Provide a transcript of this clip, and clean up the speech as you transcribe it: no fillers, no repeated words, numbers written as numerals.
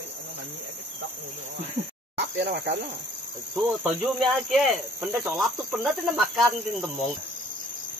Anu mani ake sedap ngono. Apa ya makan lah. Tu toju mi ake, penda colap tu penda tu makan tin temong.